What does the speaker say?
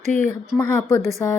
महापद.